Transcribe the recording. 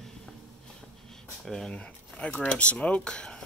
Then I grab some oak.